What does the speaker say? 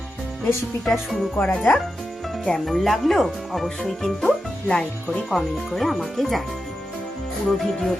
রেসিপিটা শুরু করা যাক। কেমন লাগলো অবশ্যই কিন্তু লাইক করে কমেন্ট করে আমাকে জানাবে। পুরো ভিডিও।